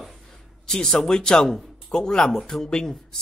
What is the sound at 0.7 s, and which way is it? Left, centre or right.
Speech, centre.